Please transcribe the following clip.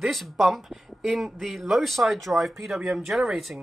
This bump in the low side drive PWM generating.